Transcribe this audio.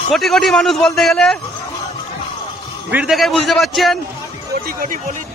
কোটি কোটি মানুষ বলতে গেলে, ভিড় দেখেই বুঝতে পারছেন। কোটি কোটি।